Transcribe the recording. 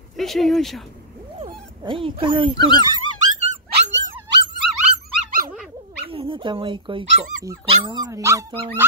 よいしょよいしょ。はい、いい子だ、いい子だ。あなたもいい子いい子。いい子よ、ありがとうね。